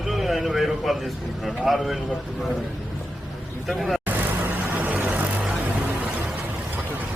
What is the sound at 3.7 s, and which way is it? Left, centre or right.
Speech, centre.